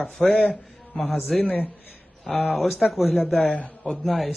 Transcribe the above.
Кафе, магазини. Ось так виглядає одна із.